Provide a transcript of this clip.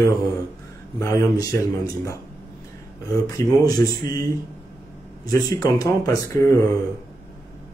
Marion Michel Mandimba. Primo, je suis content parce que